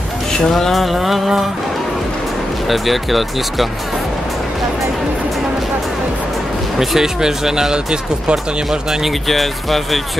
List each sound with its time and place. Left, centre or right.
0.5 s speech: centre
0.7 s speech: centre
2.7 s speech: centre
6.8 s speech: centre
7.2 s speech: centre
7.7 s speech: right
9.3 s speech: centre